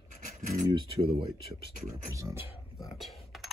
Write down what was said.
We use two of the white chips to represent that.